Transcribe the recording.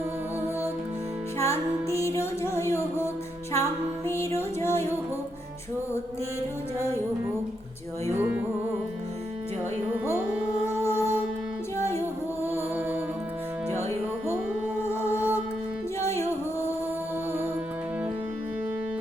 হোক, শান্তির জয় হোক, সাম্যের জয় হোক, সত্যের জয় হোক, জয় হোক, জয় হোক, জয় হোক, জয় হোক, জয় হোক।